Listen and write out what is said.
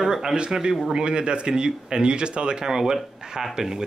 I'm just gonna be removing the desk, and you just tell the camera what happened with.